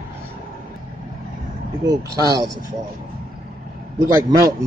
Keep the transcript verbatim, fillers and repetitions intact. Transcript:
Big old clouds are falling. Look like mountains.